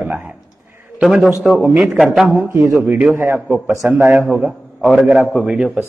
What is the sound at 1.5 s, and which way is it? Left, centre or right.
Speech, right.